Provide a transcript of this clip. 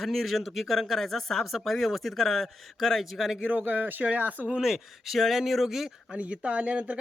निर्जंतुकीकरण करायचा, साफसफाई व्यवस्थित करायची, कारण की रोग शेळ्या असं होऊ नये, शेळ्या निरोगी आणि इथं आल्यानंतर.